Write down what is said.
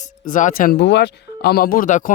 Zaten bu var ama burada.